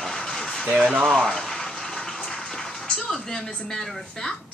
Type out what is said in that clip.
Is there an R? Two of them, as a matter of fact.